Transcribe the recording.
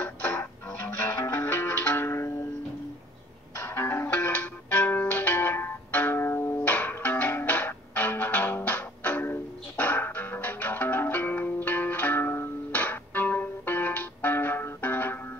(no speech)